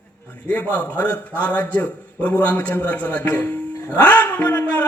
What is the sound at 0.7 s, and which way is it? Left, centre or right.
A man's voice, left.